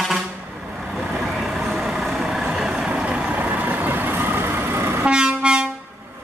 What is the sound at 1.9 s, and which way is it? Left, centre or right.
Vehicle, centre.